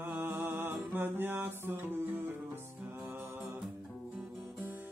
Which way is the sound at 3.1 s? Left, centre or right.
Right.